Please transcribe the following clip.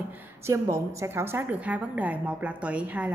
Siêu âm bụng sẽ khảo sát được hai vấn đề, một là tụy, hai là.